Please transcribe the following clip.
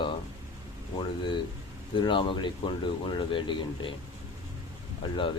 உனது திருநாமங்களைக் கொண்டு உன்னிடம் வேண்டுகின்றேன். அல்லாவே.